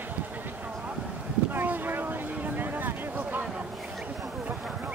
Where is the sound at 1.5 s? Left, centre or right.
Right.